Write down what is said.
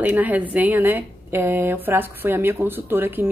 Na resenha, né? O frasco foi a minha consultora que me